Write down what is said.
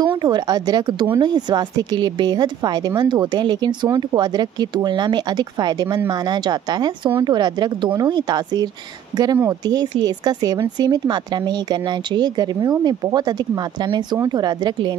सौंठ और अदरक दोनों ही स्वास्थ्य के लिए बेहद फ़ायदेमंद होते हैं, लेकिन सौंठ को अदरक की तुलना में अधिक फ़ायदेमंद माना जाता है। सौंठ और अदरक दोनों ही तासीर गर्म होती है, इसलिए इसका सेवन सीमित मात्रा में ही करना चाहिए। गर्मियों में बहुत अधिक मात्रा में सौंठ और अदरक लेने।